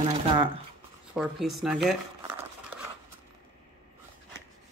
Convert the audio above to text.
And I got 4-piece nugget.